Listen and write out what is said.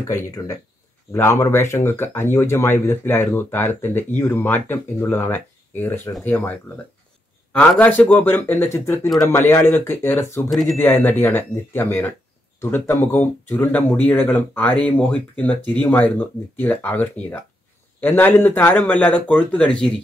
കഴിഞ്ഞിട്ടുണ്ട്. ഗ്ലാമർ വേഷങ്ങൾക്ക് അനുയോജ്യമായ വിധത്തിലായിരുന്നു താരത്തിന്റെ ഈ ഒരു മാറ്റം എന്നുള്ളതാണ് ഏറെ ശ്രദ്ധേയമായിട്ടുള്ളത്. ആകാശഗോപുരം എന്ന ചിത്രത്തിലൂടെ മലയാളികൾക്ക് ഏറെ സുപരിചിതയായ നടിയാണ് നിത്യ മേനോൻ. തുടുത്ത മുഖവും ചുരുണ്ട മുടിയിഴകളും ആരെയും മോഹിപ്പിക്കുന്ന ചിരിയുമായിരുന്നു നിത്യയുടെ ആകർഷണീയത. എന്നാൽ ഇന്ന് താരം വല്ലാതെ കൊഴുത്തു തടിച്ചിരിക്കും.